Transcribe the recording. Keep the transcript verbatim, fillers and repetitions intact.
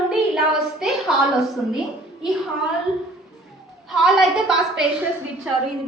నుండి ఇలా వస్తే హాల్ వస్తుంది. ఈ హాల్ హాల్ అయితే బాగా స్పేషియస్ ఇచ్చారు. ఇది.